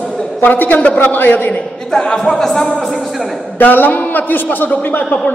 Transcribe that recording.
Perhatikan beberapa ayat ini. Ita fó atensaun ba versíkulu sira-ne'e. Dalam Matius pasal 25 ayat 46.